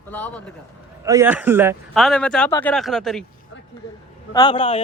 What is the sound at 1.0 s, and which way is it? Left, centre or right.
A man's voice, centre.